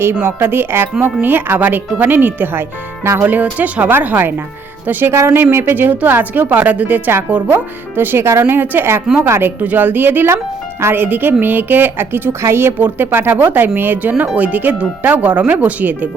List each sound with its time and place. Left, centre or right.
0.0 s speech: right